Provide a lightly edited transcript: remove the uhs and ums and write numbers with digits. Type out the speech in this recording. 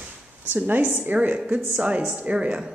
It's a nice area, good sized area.